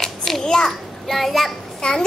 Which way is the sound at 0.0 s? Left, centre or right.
Centre.